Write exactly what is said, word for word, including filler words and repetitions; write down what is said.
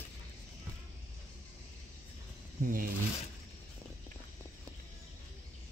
Nghị.